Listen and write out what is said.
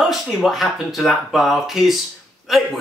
Mostly what happened to that bark is it was